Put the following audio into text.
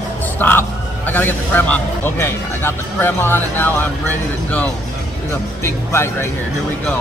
Stop! I gotta get the crema. Okay, I got the crema on it now. I'm ready to go. There's a big bite right here. Here we go.